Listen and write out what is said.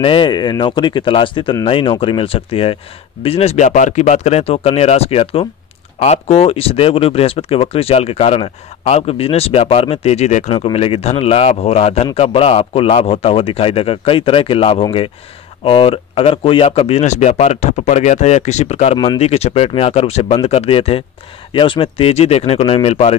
नए नौकरी की तलाश थी तो नई नौकरी मिल सकती है। बिजनेस व्यापार की बात करें तो कन्या राशि के जातकों, आपको इस देवगुरु बृहस्पति के वक्री चाल के कारण आपके बिजनेस व्यापार में तेजी देखने को मिलेगी। धन लाभ हो रहा है, धन का बड़ा आपको लाभ होता हुआ दिखाई देगा, कई तरह के लाभ होंगे। और अगर कोई आपका बिजनेस व्यापार ठप पड़ गया था या किसी प्रकार मंदी की चपेट में आकर उसे बंद कर दिए थे या उसमें तेज़ी देखने को नहीं मिल पा रही।